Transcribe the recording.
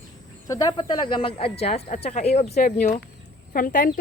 So, dapat talaga mag-adjust at saka i-observe nyo from time to